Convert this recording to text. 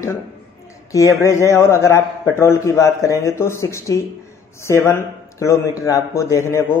की एवरेज है। और अगर आप पेट्रोल की बात करेंगे तो 67 किलोमीटर आपको देखने को।